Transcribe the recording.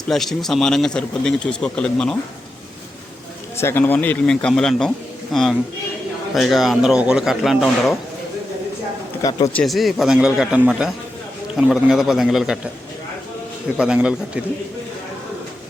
Plastering సమానంగా సరిపోద్ది, ఇంక చూసుకోక్కర్లేదు మనం. సెకండ్ వన్ ఇట్లా మేము కమ్మలు అంటాం. పైగా అందరూ ఒకళ్ళు కట్టలు అంటూ ఉంటారు. ఈ కట్ట వచ్చేసి 10 అంగుళాల కట్ట అనమాట. కనబడుతుంది కదా, 10 అంగుళాల కట్ట. ఇది 10 అంగుళాల కట్ట ఇది.